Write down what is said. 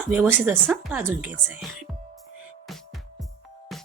व्यवस्थित असं भाजून घ्यायचं आहे.